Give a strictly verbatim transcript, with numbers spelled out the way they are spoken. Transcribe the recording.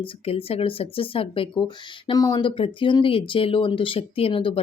ಕೆಲಸಗಳು ಸಕ್ಸಸ್ ಆಗಬೇಕು, ನಮ್ಮ ಒಂದು ಪ್ರತಿಯೊಂದು ಹೆಜ್ಜೆಯಲ್ಲೂ ಒಂದು ಶಕ್ತಿ ಅನ್ನೋದು.